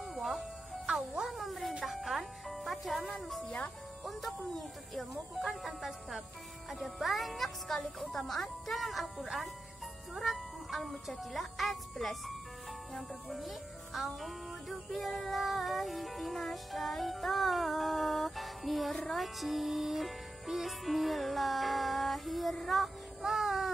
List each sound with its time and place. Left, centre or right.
0.0 s music: centre
3.4 s speech: centre
4.0 s speech: centre
4.9 s music: centre